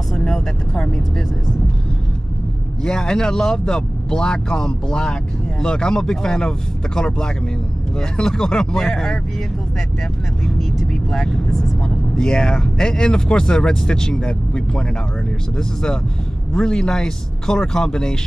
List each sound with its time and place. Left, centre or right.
2.8 s speech: centre
8.2 s speech: centre
10.9 s speech: centre